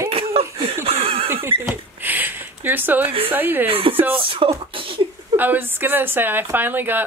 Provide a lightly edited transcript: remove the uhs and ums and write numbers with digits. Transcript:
You're so excited. So cute. I was gonna say I finally got